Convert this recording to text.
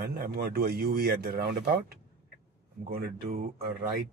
I'm going to do a UV at the roundabout. I'm going to do a right.